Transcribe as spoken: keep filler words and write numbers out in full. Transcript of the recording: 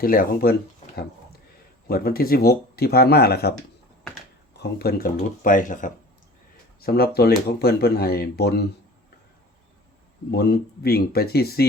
ที่แล้วของเพิ่นครับ งวดวันที่ สิบหก ที่ผ่านมาแหละครับ ของเพิ่นก็หลุดไปแล้วครับ สำหรับตัวเลขของเพิ่นเพิ่นให้บน บนวิ่งไปที่